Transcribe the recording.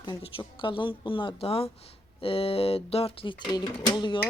De çok kalın. Bunlar da 4 litrelik oluyor.